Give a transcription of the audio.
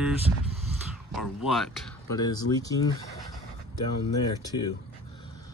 Or what, but it is leaking down there too.